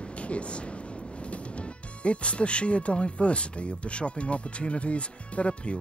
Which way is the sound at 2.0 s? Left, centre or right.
Left.